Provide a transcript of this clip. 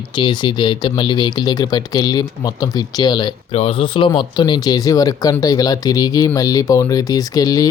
చేసి ఇది అయితే మళ్ళీ వెహికల్ దగ్గర పట్టుకెళ్ళి మొత్తం ఫిట్ చేయాలి. ప్రాసెస్లో మొత్తం నేను చేసే వర్క్ అంటే ఇలా తిరిగి మళ్ళీ పౌండరీకి తీసుకెళ్ళి.